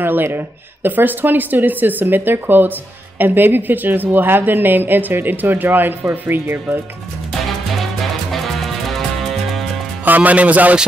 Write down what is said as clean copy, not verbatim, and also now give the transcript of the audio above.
Or later. The first 20 students to submit their quotes and baby pictures will have their name entered into a drawing for a free yearbook. Hi, my name is Alex.